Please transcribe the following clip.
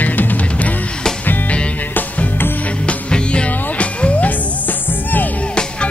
Your pussy.